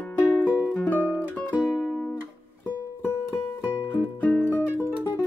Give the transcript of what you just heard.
(no speech)